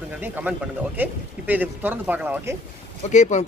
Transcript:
அப்படிங்கிறதையும் கமெண்ட் பண்ணுங்கள். ஓகே, இப்போ இது திறந்து பார்க்கலாம். ஓகே, இப்போ.